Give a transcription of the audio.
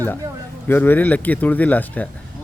You are very lucky, ತುಳಿದಿಲ್ಲ ಅಷ್ಟೇ.